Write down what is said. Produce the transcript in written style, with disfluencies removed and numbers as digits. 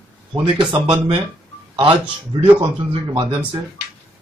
होने के संबंध में आज वीडियो कॉन्फ्रेंसिंग के माध्यम से।